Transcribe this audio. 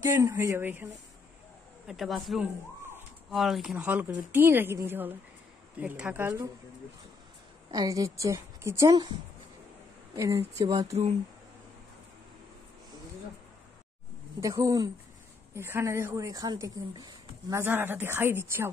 Kitchen হয়ে যাবে এখানে, একটা বাথরুম, হল, এখানে হল করবে, টিন রেখে দিয়েছে হল, এক থাকার। আর এটা হচ্ছে কিচেন, এটা হচ্ছে বাথরুম। দেখুন এখানে, দেখুন এখান থেকে নাজারাটা দেখাই দিচ্ছে।